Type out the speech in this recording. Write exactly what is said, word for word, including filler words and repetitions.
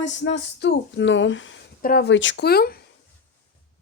Ось наступну травичкою.